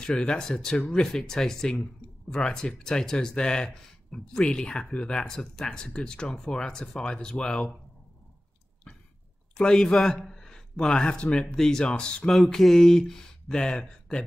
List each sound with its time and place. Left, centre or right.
0.1 s speech: centre
9.6 s speech: centre
11.3 s speech: centre
11.8 s speech: centre
12.5 s speech: centre